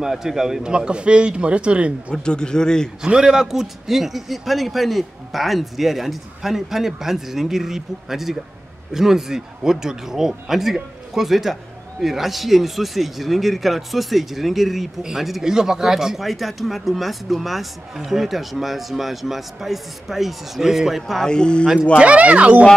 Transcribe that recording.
Takeaway. Tumacafe, tumarestaurant. Hotdog zvinorevei? Zvinoreva kuti panenge paine bhanzi riya, handiti? Pane bhanzi rinenge riripo, handitika? Rinonzi hotdog roll, handitika? Kwozoita Russian sausage rinenge riri, kana kuti sausage rinenge riripo, handitika? Iro pakati. Kobva kwaita tumadomasi domasi, kunoita zvimaspice spice zvinoiswa ipapo. Aiwa. Teerera.